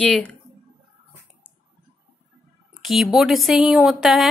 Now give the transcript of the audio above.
ये कीबोर्ड से ही होता है।